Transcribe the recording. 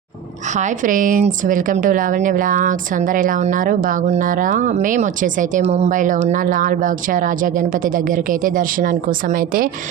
Hi friends, welcome to Lavanya vlogs. అందరు ఎలా ఉన్నారు? బాగున్నారా? మేము వచ్చేసి అయితే ముంబైలో ఉన్న లాల్ బాగ్చా రాజా గణపతి దగ్గరికి అయితే దర్శనానికి కోసం అయితే.